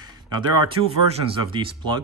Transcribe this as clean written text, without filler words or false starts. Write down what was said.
Now there are two versions of these plugs.